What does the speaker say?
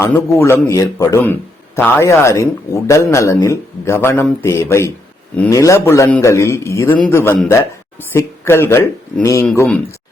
அனுகூலம் ஏற்படும். தாயாரின் உடல் நலனில் கவனம் தேவை. நிலபுலன்களில் இருந்து வந்த சிக்கல்கள் நீங்கும்.